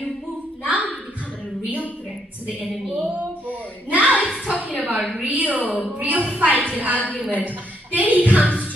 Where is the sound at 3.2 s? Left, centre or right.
Right.